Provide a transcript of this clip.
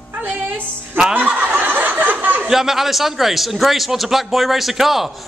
Alice! And? Yeah, I met Alice and Grace. And Grace wants a Black Boy Racer car.